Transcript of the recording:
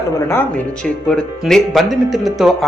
వలన మేలు చేకూరుతుంది. బంధుమిత్రులతో.